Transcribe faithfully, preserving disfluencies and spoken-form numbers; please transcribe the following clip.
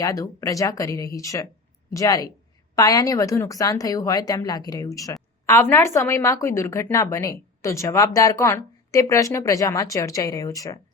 ફરિયાદો પ્રજા કરી રહી છે, જ્યારે પાયાને વધુ નુકસાન થયું હોય તેમ લાગી રહ્યું છે. આવનાર સમયમાં કોઈ દુર્ઘટના બને તો જવાબદાર કોણ, તે પ્રશ્ન પ્રજામાં ચર્ચાઈ રહ્યો છે.